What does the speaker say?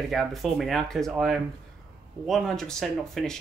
Get out before me now because I am 100% not finished.